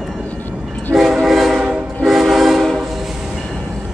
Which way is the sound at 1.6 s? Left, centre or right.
Centre.